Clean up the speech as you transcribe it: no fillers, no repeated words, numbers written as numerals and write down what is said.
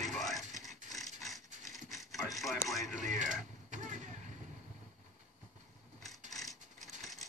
By. Our spy plane's in the air.